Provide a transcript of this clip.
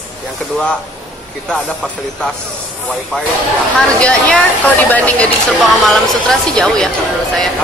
Yang kedua, kita ada fasilitas WiFi. Harganya kalau dibanding Gading Serpong sama Alam Sutera sih jauh ya menurut saya.